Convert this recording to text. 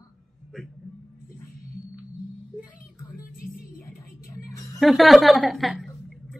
何この自信やだイケメン。